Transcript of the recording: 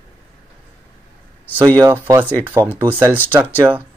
So here first it formed two cell structure.